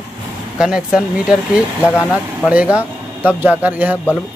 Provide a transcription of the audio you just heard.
Connection metre के लगाना पड़ेगा, तब जाकर यह बल्ब।